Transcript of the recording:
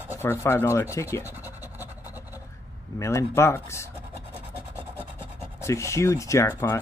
For a $5 ticket. $1 million. It's a huge jackpot.